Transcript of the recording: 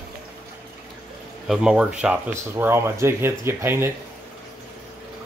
Of my workshop. This is where all my jig heads get painted.